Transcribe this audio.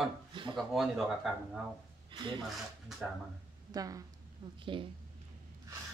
มันก็ฮ้อนอยู่ดอก อากาศมันเอาเด้มาแล้ว นี่จ่ามา จ้า โอเค